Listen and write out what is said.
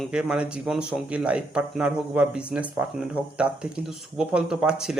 মানে জীবন সঙ্গী, life partner হোক বা বিজনেস পার্টনার হোক, তার থেকে কিন্তু শুভ ফল তো পাচ্ছিলেন।